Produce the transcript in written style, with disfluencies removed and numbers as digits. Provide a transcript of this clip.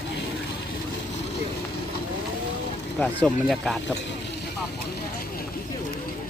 ก็ส้มบรรยากาศครับ